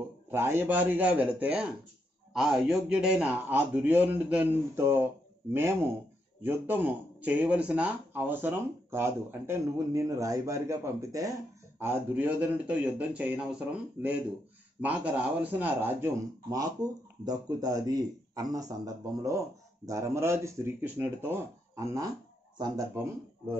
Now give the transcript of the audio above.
రాయబారిగా వెళితే ఆ అయోగ్యుడైన ఆ దుర్యోధనుడితో మేము యుద్ధము చేయవలసిన అవసరం కాదు. అంటే నువ్వు నిన్ను రాయబారిగా పంపితే ఆ దుర్యోధనుడితో యుద్ధం చేయనవసరం లేదు, మాకు రావలసిన రాజ్యం మాకు దక్కుతుంది అన్న సందర్భంలో ధర్మరాజు శ్రీకృష్ణుడితో అన్న సందర్భంలో.